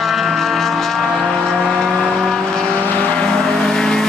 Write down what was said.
(no speech)